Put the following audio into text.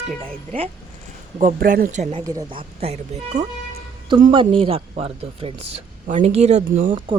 ಗಿಡ ಇದ್ದರೆ ಗೊಬ್ಬರನೂ ಚೆನ್ನಾಗಿರೋದು ಹಾಕ್ತಾ ಇರಬೇಕು. ತುಂಬ ನೀರು ಹಾಕ್ಬಾರ್ದು ಫ್ರೆಂಡ್ಸ್, ಒಣಗಿರೋದು ನೋಡ್ಕೊಂಡು.